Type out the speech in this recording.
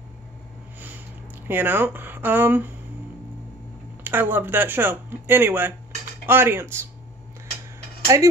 You know? I loved that show. Anyway, audience. I do.